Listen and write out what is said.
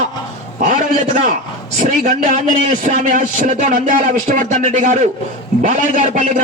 ఆరవ జతగా శ్రీ గండి ఆంజనేయ స్వామి ఆశీస్సులతో నంద్యాల విష్ణువర్ధన్ రెడ్డి గారు, బాలయ్య గారిపల్లి.